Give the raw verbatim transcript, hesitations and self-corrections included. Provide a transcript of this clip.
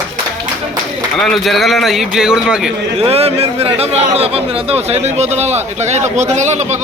అన్నా, నువ్వు జరగాలన్నా, ఈప్ చేయకూడదు మాకు. ఏ మీరు మీరు అడ్డం రాకూడదప్ప. మీరు అంతా సైడ్ నుంచి పోతున్నా, ఇట్లా ఇట్లా పోతున్నా, అట్లా పక్క.